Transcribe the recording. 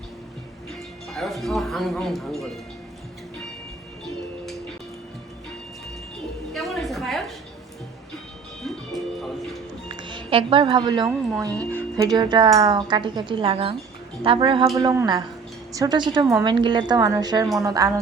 পায়স খাওয়া হাং হাং হাং করে। কেমন হয়েছে পায়স? একবার ভাবলুম মুই ভিডিওটা কাটি কাটি লাগাং, তারপরে ভাবলুম না, ছোট ছোট মোমেন্ট গিলে তো মানুষের মনত আনন্দ।